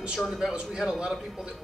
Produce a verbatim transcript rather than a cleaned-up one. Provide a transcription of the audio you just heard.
Concerned about was we had a lot of people that.